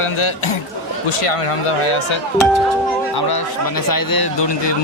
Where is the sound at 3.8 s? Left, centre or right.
Left.